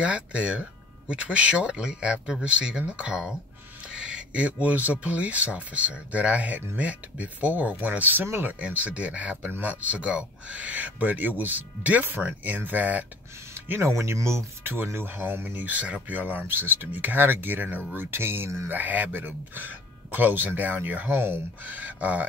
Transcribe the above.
Got there, which was shortly after receiving the call, it was a police officer that I had met before when a similar incident happened months ago. But it was different in that, you know, when you move to a new home and you set up your alarm system, you kind of get in a routine and the habit of closing down your home.